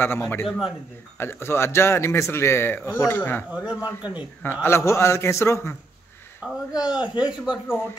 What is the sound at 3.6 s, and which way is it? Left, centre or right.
Speech, centre.